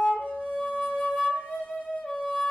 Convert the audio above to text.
(no speech)